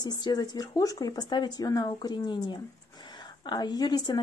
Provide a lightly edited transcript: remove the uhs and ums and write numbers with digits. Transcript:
Срезать верхушку и поставить ее на укоренение. Ее листья